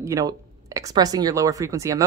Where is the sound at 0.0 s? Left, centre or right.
Centre.